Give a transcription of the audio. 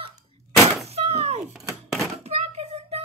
F5! Brock isn't